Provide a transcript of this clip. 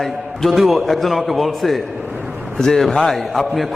যদিও একজন আমাকে বলছে যে ভাই আপনি।